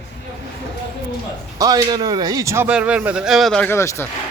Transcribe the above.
Aynen öyle. Hiç haber vermeden. Evet arkadaşlar.